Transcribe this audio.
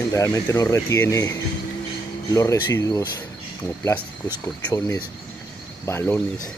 Realmente no retiene los residuos como plásticos, colchones, balones.